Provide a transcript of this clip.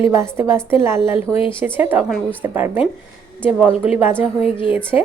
বাজতে বাজতে লাল লাল হয়ে এসেছে, তখন বুঝতে পারবেন যে বলগুলি ভাজা হয়ে গিয়েছে।